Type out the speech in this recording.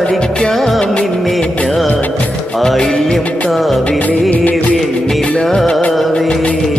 ാം നിന്നെ ഞാൻ ആയില്യം കാവിലെ വെണ്ണിലാവേ.